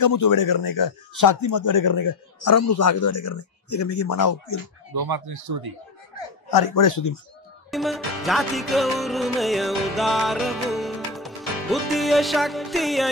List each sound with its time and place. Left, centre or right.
0.0 s a man's voice: left
4.9 s speech: right
6.5 s a man's voice: left
7.7 s music: centre